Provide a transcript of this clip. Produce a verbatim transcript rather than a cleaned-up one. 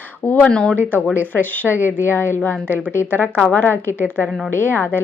ಹೂವು ನೋಡಿ ತಗೊಳ್ಳಿ, ಫ್ರೆಶ್ ಆಗಿದೆಯಾ ಇಲ್ವಾ ಅಂತ ಹೇಳ್ಬಿಟ್ಟು. ಈ ಥರ ಕವರ್ ಹಾಕಿಟ್ಟಿರ್ತಾರೆ ನೋಡಿ, ಅದೆಲ್ಲ.